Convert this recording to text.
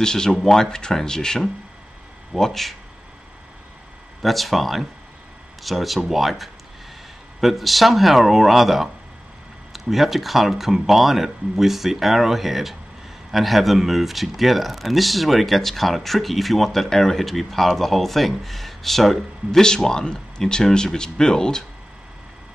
This is a wipe transition. Watch. That's fine. So it's a wipe. But somehow or other, we have to kind of combine it with the arrowhead and have them move together. And this is where it gets kind of tricky if you want that arrowhead to be part of the whole thing. So this one, in terms of its build,